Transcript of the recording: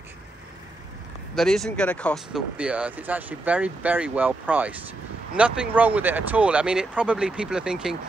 That isn't going to cost the earth. It's actually very, very well priced. Nothing wrong with it at all. I mean, it probably people are thinking,